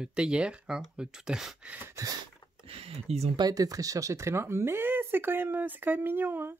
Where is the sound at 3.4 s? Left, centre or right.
Right.